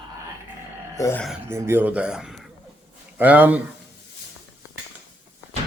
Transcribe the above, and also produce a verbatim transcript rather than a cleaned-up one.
Eh, gideyim diğer odaya. Um,